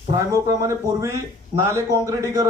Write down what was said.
प्रायमोप्रमाणे पूर्वी नाले कॉन्क्रिटीकरण.